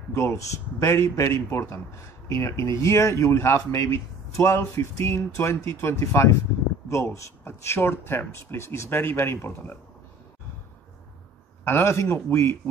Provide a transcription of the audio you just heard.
Goals, very, very important. In a year, you will have maybe 12, 15, 20, 25 goals, but short terms, please. It's very, very important. Another thing we